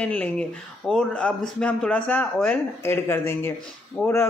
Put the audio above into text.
लेंगे और अब उसमें हम थोड़ा सा ऑयल ऐड कर देंगे और।